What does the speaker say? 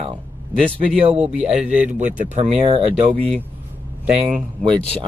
This video will be edited with the Premiere Adobe thing, which